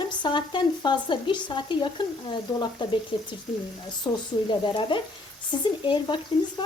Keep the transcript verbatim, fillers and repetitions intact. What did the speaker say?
Saatten fazla, bir saate yakın e, dolapta bekletirdim sosuyla beraber. Sizin eğer vaktiniz var.